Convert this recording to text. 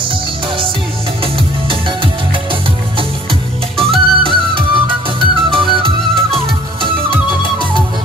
Así.